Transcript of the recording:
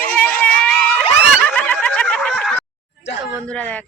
তো বন্ধুরা দেখ।